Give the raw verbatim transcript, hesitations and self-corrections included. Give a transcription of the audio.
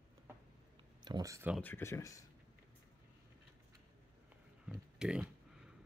Vamos a estas notificaciones. Ok.